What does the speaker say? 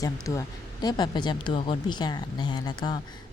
จำตัวเลขบัตรประจำตัวคนพิการนะคะแล้วก็